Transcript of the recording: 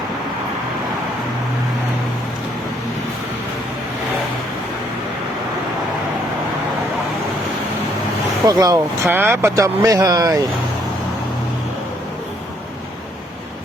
พวกเราขาประจำแม่ฮาย